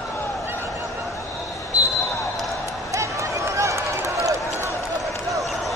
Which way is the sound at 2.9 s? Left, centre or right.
Right.